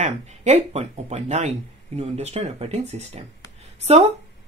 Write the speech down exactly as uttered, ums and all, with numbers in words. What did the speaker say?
eight point oh point nine in Windows ten operating system. So